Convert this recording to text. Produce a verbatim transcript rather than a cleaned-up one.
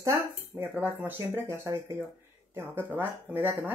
Está. Voy a probar como siempre, que ya sabéis que yo tengo que probar, que me voy a quemar.